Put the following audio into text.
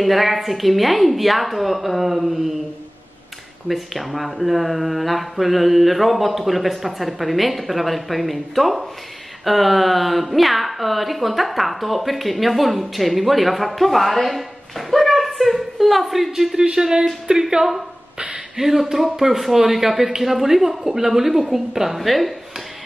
Ragazzi, che mi ha inviato, come si chiama? Il robot, quello per spazzare il pavimento, per lavare il pavimento, mi ha ricontattato perché mi voleva far provare, ragazzi, la friggitrice elettrica. Ero troppo euforica perché la volevo comprare.